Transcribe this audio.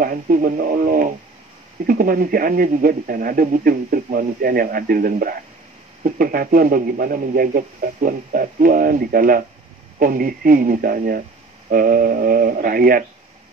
Membantu, menolong. Itu kemanusiaannya juga di sana. Ada butir-butir kemanusiaan yang adil dan beradab. Terus persatuan, bagaimana menjaga persatuan-kesatuan di kala kondisi misalnya rakyat.